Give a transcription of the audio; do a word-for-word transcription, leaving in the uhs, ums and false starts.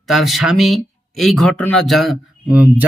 তার স্বামী এই ঘটনা।